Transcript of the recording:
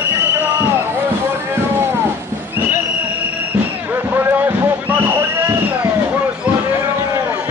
Rejoignez-nous. Contre les réformes macroniennes, rejoignez-nous.